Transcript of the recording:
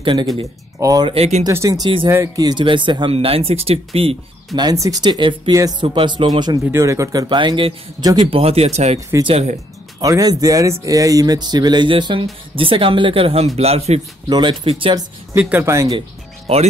करने के लिए। और एक इंटरेस्टिंग चीज़ है कि इस डिवाइस से हम 960p 960 FPS super slow motion video record कर पाएंगे, जो कि बहुत ही अच्छा एक फीचर है। और guys there is AI image stabilization, जिसे काम में लेकर हम blur free low light pictures click कर पाएंगे। और